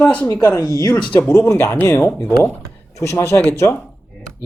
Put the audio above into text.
싫어하십니까? 라는 이 이유를 진짜 물어보는 게 아니에요. 이거 조심하셔야겠죠?